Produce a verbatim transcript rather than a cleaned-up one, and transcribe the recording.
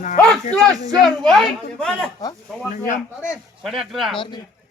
अकराशे रुपये. सव्वा अकरा, साडे अकरा.